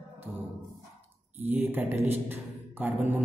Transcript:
तो ये catalyst carbon.